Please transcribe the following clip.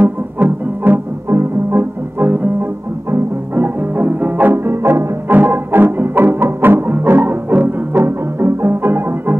(no speech)